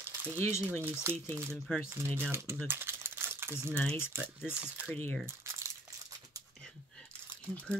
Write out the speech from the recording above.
But usually when you see things in person, they don't look as nice, but this is prettier in person.